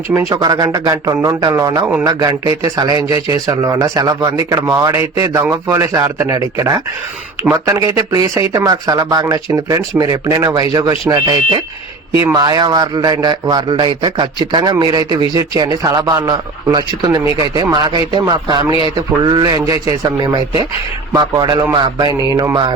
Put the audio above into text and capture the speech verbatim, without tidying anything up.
ఇంచుమించు ఒక అరగంట గంట ఉండుంటాం లోన. ఉన్న గంట అయితే చాలా ఎంజాయ్ చేసాం లోన. చాలా బాగుంది. ఇక్కడ మావాడైతే దొంగ పోలీస్ ఆడుతున్నాడు ఇక్కడ. మొత్తానికి అయితే ప్లేస్ అయితే మాకు చాలా బాగా నచ్చింది ఫ్రెండ్స్. మీరు ఎప్పుడైనా వైజాగ్ వచ్చినట్టయితే ఈ మాయా వరల్డ్ వరల్డ్ అయితే ఖచ్చితంగా మీరైతే విజిట్ చేయండి. చాలా బాగా న- నచ్చుతుంది మీకైతే. మాకైతే మా ఫ్యామిలీ అయితే ఫుల్ ఎంజాయ్ చేసాం మేమైతే. మా కోడలు, మా అబ్బాయి, నేను, మా.